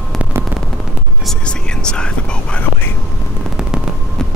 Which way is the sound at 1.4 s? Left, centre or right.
Centre.